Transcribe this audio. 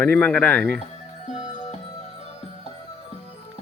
อันนี้มั่งก็ได้เนี่ย